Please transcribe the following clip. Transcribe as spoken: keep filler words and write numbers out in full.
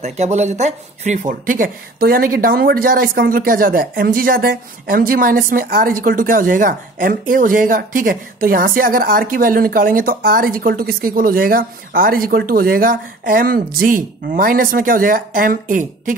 है। क्या बोला जाता है? फ्री फॉल, ठीक है। तो यानी कि डाउनवर्ड जा रहा है, इसका मतलब क्या ज्यादा है? एम जी ज्यादा है। M G minus में are is equal to क्या हो जाएगा? एम ए हो जाएगा, ठीक है। तो यहां से अगर आर की वैल्यू निकालेंगे तो are is equal to किसके इक्वल हो जाएगा? Are is equal to हो जाएगा M G minus में क्या हो जाएगा? एम ए, ठीक।